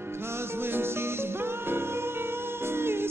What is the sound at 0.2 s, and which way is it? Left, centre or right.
Music, right.